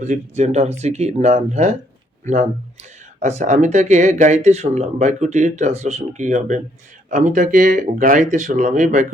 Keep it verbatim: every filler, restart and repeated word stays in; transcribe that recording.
Gender হচ্ছে কি নান। হ্যাঁ, নান। আচ্ছা, আমি তাকে গাইতে শুনলাম, বাক্যটির ট্রান্সলেশন কি হবে? আমি তাকে গাইতে শুনলাম, এই বাক্য।